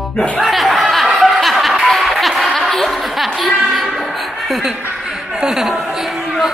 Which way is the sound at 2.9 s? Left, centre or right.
Centre.